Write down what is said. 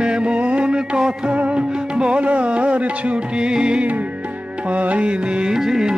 এমন কথা বলার ছুটি পাইনি যে।